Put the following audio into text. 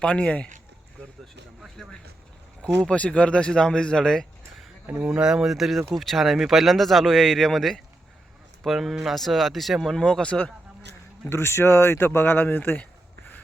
पाणी आहे. खूप अशी गर्द अशी जांभळीची झाडं आहे आणि उन्हाळ्यामध्ये तरी तर खूप छान आहे. मी पहिल्यांदाच आलो या एरियामध्ये, पण असं अतिशय मनमोहक असं दृश्य इथं बघायला मिळतंय.